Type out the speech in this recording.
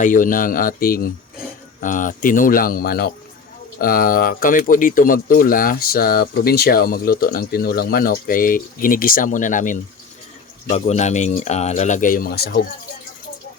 Tayo ng ating tinulang manok. Kami po dito magtula sa probinsya o magluto ng tinulang manok kay ginigisa muna namin bago namin lalagay yung mga sahog.